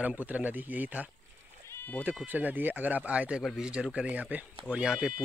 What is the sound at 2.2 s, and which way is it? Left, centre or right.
Speech, right.